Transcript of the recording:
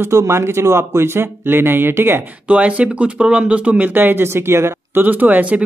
दोस्तों मान के चलो आपको इसे लेना ही है, ठीक है। तो ऐसे भी कुछ प्रॉब्लम दोस्तों मिलता है, जैसे कि अगर तो दोस्तों ऐसे भी।